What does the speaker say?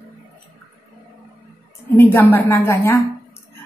Ini gambar naganya.